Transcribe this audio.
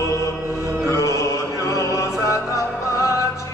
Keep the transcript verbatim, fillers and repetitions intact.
Gloriosa ta.